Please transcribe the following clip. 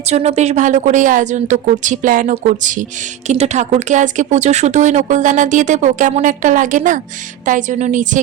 জন্য বেশ ভালো করেই আয়োজন তো করছি, প্ল্যানও করছি, কিন্তু ঠাকুরকে আজকে পুজো শুধু ওই নকুলদানা দিয়ে দেবো কেমন একটা লাগে না? তাই জন্য নিচে।